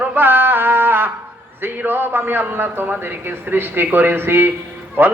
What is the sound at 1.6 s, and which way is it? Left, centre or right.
A man's voice, right.